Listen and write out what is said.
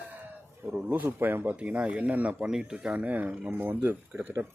ஒரு லூசு பையன் பார்த்தீங்கன்னா என்னென்ன பண்ணிக்கிட்டு இருக்கான்னு நம்ம வந்து கிட்டத்தட்ட.